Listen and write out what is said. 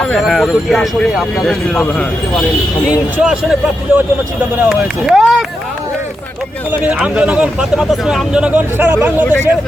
কতটি আসনে আপনাদের প্রার্থী দিতে পারেন? 300 আসনে প্রার্থী দেওয়ার জন্য সিদ্ধান্ত নেওয়া হয়েছে। রফিকুল আমিন আমজনগণ, ফাতেমা তাসনিম আমজনগণ, সারা বাংলাদেশের।